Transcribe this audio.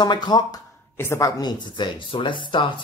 On my cock, it's about me today. So let's start.